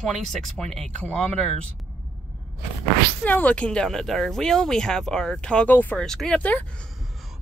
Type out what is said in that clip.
26.8 kilometers. Now looking down at our wheel, we have our toggle for our screen up there.